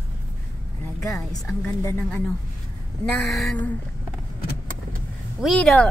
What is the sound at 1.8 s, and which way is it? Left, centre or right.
Speech, left.